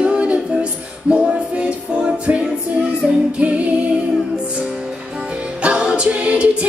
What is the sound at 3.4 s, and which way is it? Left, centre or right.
Music, right.